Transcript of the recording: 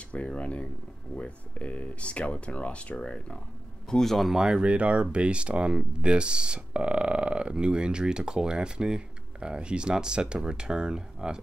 Basically running with a skeleton roster right now. Who's on my radar based on this new injury to Cole Anthony? He's not set to return.